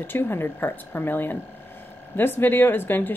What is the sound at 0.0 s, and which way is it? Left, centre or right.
A woman's voice, left.